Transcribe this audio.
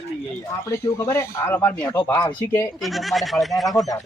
આપણે કેવું ખબર હે, હાલ અમાર મેઠો ભા આવશે કે એ માટે હળગાઈ રાખો.